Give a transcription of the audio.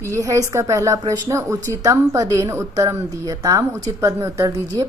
ये है इसका पहला प्रश्न, उचितम पदेन उत्तरम दीयताम, उचित पद में उत्तर दीजिए।